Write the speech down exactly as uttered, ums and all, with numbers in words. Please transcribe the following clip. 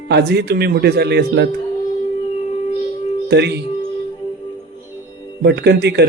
आजही तुम्ही मोठे झाले असलात तरी भटकंती.